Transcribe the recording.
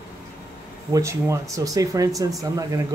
what you want. So say for instance, I'm not going to go